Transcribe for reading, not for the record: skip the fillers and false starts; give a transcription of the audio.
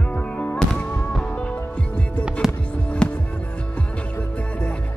夢と現実の狭間、あの日はただ。